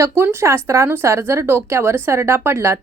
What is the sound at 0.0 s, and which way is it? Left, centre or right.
Speech, right.